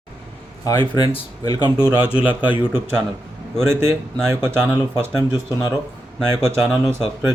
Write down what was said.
Hi friends, welcome to Raju Lakka YouTube channel. ఎవరైతే నా యొక్క channel first time చూస్తున్నారో నా యొక్క ఛానల్ను సబ్స్క్రైబ్.